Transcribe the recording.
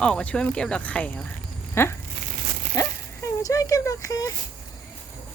ออกมาช่วยมาเก็บดอกแควะฮะ ฮะให้มาช่วยเก็บดอกแค